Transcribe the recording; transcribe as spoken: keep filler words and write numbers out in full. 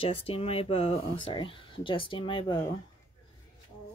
Adjusting my bow, oh sorry, adjusting my bow.